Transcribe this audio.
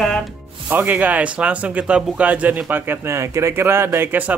Oke guys, langsung kita buka aja nih paketnya. Kira-kira diecast.